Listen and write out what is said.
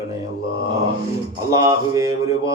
അല്ലാഹ്. അള്ളാഹുവേ, ഒരുപാട്.